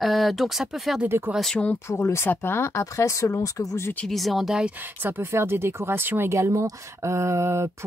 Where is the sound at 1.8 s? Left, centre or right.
Left.